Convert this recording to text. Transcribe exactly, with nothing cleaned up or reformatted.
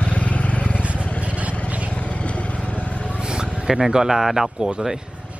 Cái này gọi là đào cổ rồi đấy.